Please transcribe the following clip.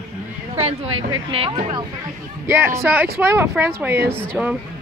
Friendsway picnic. Yeah, so explain what Friendsway is to them.